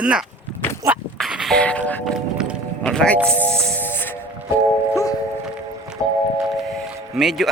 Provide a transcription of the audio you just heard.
Na. Alright. Medyo.